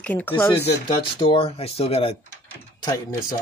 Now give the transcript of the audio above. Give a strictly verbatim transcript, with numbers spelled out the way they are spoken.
Can close. This is a Dutch door. I still gotta tighten this up.